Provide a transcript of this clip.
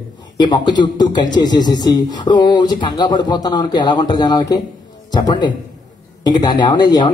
ఈ మొక్క చుట్టూ కంచి వేసేసేసి రోజు కంగా పడిపోతున్నాం అనుకో, ఎలా ఉంటారు జనాలకి చెప్పండి? ఇంక దాన్ని ఏమైనా.